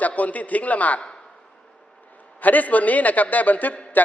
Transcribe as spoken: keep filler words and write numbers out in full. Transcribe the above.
จากคนที่ทิ้งละหมาด หะดีษบทนี้นะครับได้บันทึกจาก